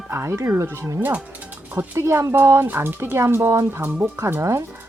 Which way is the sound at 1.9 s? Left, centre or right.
Right.